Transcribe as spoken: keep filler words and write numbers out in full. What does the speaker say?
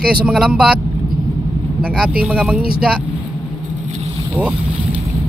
Kayo sa mga lambat ng ating mga mangingisda. Oh.